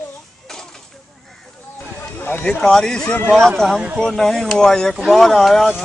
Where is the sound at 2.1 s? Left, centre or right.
Left.